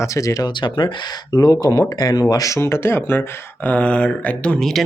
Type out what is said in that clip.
আছে, যেটা হচ্ছে আপনার লো কমোড অ্যান্ড ওয়াশরুমটাতে আপনার একদম নিট।